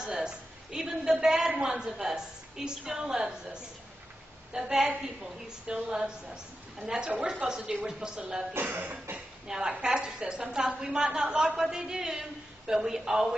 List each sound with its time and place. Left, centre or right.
0.0 s a man's voice: centre
4.6 s a man's voice: centre
8.5 s speech: right
9.5 s a man's voice: centre